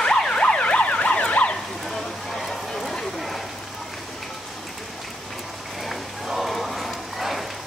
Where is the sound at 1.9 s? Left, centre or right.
Centre.